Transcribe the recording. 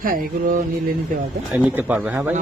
হ্যাঁ, এগুলো নিলে নিতে পারবে। নিতে পারবে। হ্যাঁ ভাই।